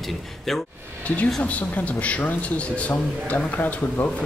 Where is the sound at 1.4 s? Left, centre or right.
Left.